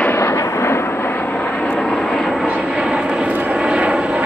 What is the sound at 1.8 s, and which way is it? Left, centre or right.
Vehicle, centre.